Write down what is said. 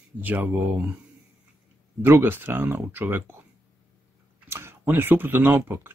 Đavo. Druga strana u čoveku. On je suprotan naopak.